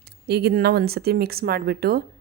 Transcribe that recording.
ಈಗ ಇದನ್ನು ಒಂದು ಸತಿ ಮಿಕ್ಸ್ ಮಾಡಿಬಿಟ್ಟು.